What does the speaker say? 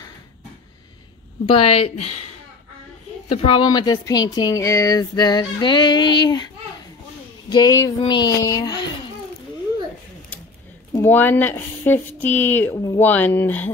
But the problem with this painting is that they gave me 151.